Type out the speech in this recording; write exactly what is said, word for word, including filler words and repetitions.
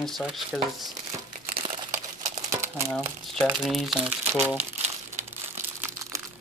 It sucks because it's, I don't know, it's Japanese and it's cool.